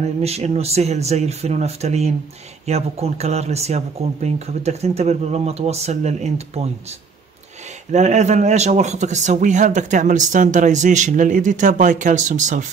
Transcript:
مش انه سهل زي الفينولفثالين، يا بكون colorless يا بكون pink، فبدك تنتبه لما توصل لل end point. الآن إذا إيش أول خطوة تسويها؟ بدك تعمل standardization لل EDTA by calcium.